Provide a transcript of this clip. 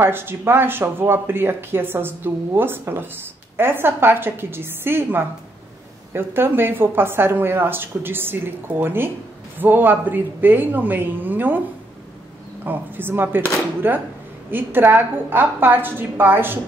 Parte de baixo, ó, vou abrir aqui essas duas, essa parte aqui de cima, eu também vou passar um elástico de silicone. Vou abrir bem no meinho, ó, fiz uma abertura e trago a parte de baixo.